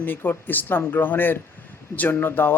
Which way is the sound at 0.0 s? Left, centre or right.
Left.